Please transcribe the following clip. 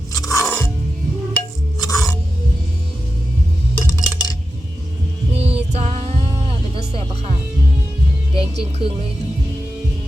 นี่จ้า เป็นตาแซ่บอะค่ะ แดงจึ่งขึ่งเลย